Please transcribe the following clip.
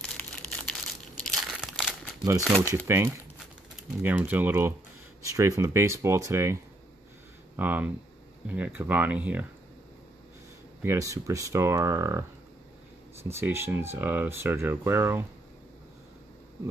Let us know what you think. Again, we're doing a little straight from the baseball today. We got Cavani here. We got a superstar sensations of Sergio Aguero.